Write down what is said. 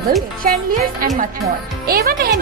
Chandeliers and much more. A1.